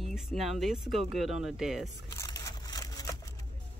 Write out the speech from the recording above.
Now this go good on a desk.